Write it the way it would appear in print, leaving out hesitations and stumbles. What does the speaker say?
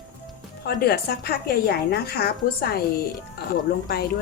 พอเดือดสักพักใหญ่ ๆ นะคะปุ๊ใส่บวบลงไปด้วย